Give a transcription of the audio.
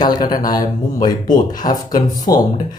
Calcutta and IIM Mumbai both have confirmed